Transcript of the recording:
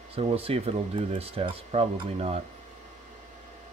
So we'll see if it'll do this test. Probably not.